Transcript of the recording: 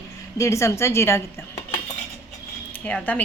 1.5 चमचा जिरा घेतला. हे आता.